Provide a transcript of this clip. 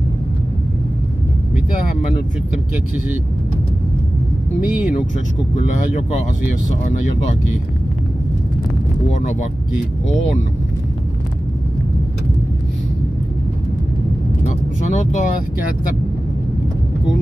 Mitähän mä nyt sitten keksisin miinukseksi, kun kyllähän joka asiassa aina jotakin huonovakki on. No sanotaan ehkä, että kun